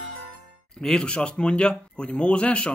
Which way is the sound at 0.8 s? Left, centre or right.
Left.